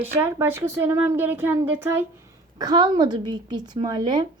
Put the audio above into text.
Arkadaşlar, başka söylemem gereken detay kalmadı büyük bir ihtimalle.